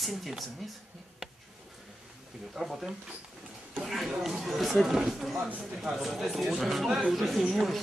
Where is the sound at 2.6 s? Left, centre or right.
Centre.